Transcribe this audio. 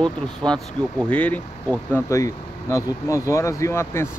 Outros fatos que ocorrerem, portanto, aí nas últimas horas, e uma atenção.